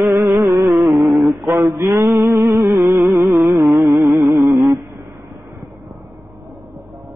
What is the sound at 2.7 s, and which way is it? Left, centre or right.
Music, right.